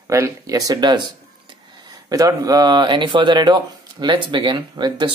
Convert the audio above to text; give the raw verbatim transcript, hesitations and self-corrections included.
Well, yes it does. Without uh, any further ado, let's begin with this.